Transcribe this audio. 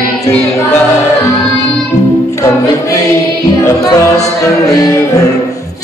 Divide. Come with me across the river.